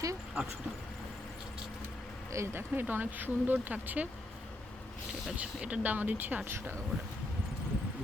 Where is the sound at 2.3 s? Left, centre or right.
Right.